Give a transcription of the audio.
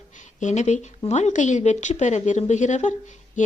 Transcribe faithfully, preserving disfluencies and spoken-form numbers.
எனவே வாழ்க்கையில் வெற்றி பெற விரும்புகிறவர்.